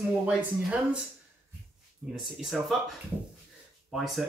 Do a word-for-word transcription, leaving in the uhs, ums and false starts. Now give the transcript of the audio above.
Smaller weights in your hands. You're gonna sit yourself up, bicep.